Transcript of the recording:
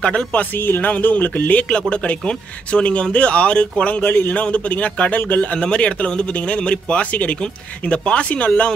கடல் பாசி இல்லைனா வந்து உங்களுக்கு லேக்கில் கூட கிடைக்கும். ஸோ நீங்கள் வந்து ஆறு, குளங்கள் இல்லைனா வந்து பார்த்தீங்கன்னா கடல்கள் அந்த மாதிரி இடத்துல வந்து பார்த்தீங்கன்னா இந்த மாதிரி பாசி கிடைக்கும். இந்த பாசி நல்லா